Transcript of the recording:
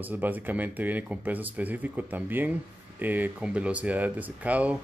Entonces básicamente viene con peso específico también, con velocidades de secado.